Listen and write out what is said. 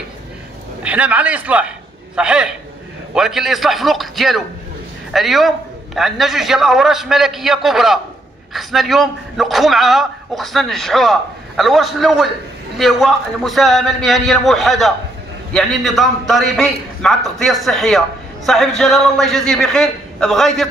حنا مع الإصلاح صحيح، ولكن الإصلاح في الوقت ديالو. اليوم عندنا جوج ديال الاوراش ملكية كبرى، خصنا اليوم نوقفوا معها وخصنا ننجحوها. الورش الأول اللي هو المساهمة المهنية الموحدة، يعني النظام الضريبي مع التغطية الصحية. صاحب الجلاله الله يجازيه بخير بغى يدير.